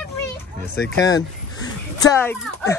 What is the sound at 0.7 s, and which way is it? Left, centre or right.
Speech, left.